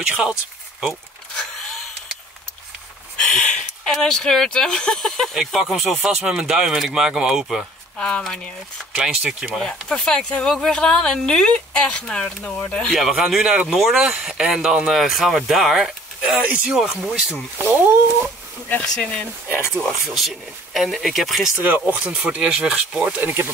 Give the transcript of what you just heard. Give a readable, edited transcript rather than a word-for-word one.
Gehaald. Oh. En hij scheurt hem. Ik pak hem zo vast met mijn duim en ik maak hem open. Ah, maakt niet uit. Klein stukje maar. Ja, perfect, hebben we ook weer gedaan. En nu echt naar het noorden. Ja, we gaan nu naar het noorden. En dan gaan we daar iets heel erg moois doen. Oh, echt zin in. Echt heel erg veel zin in. En ik heb gisterenochtend voor het eerst weer gesport. En ik heb een